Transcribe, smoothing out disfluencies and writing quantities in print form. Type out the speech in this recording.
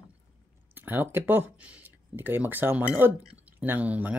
Okay po. Hindi kayo magsawang manood ng mga